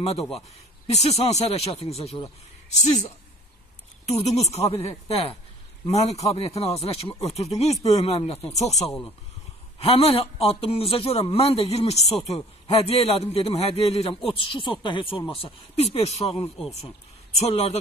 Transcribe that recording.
Məmmədova. Biz siz hansı hərəkətinizə görə? Siz durdunuz kabinetdə, məni kabinetin ağzına kimi ötürdünüz, böyük məmnuniyyətlə. Çox sağ olun. Həmən addımınıza görə mən də 22 sotu hədiyyə elədim, dedim hədiyyə eləyirəm. 32 sotda heç olmasa biz 5 uşağımız olsun. Çöllərdə.